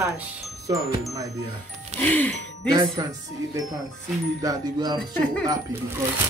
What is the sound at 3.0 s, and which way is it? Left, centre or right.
Speech, centre.